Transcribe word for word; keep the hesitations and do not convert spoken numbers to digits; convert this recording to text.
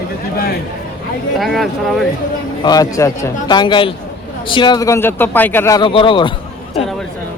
ও আচ্ছা আচ্ছা, টাঙ্গাইল সিরাজগঞ্জের তো পাইকাররা আরো বড় বড়।